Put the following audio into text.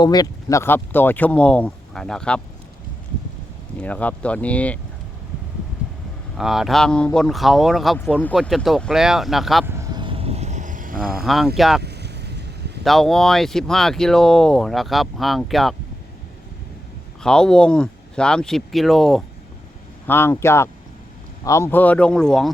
เมตรนะครับ ต่อชั่วโมงนะครับ นี่นะครับตอนนี้ ทางบนเขานะครับ ฝนก็จะตกแล้วนะครับ ห่างจาก เต่างอย 15 กิโลนะครับ ห่างจาก เขาวง 30 กิโล ห่างจาก อำเภอดงหลวง